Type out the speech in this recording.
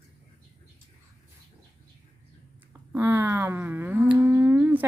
อ้าม